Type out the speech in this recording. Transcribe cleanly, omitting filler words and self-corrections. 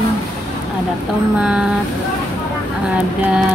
Ada tomat, ada.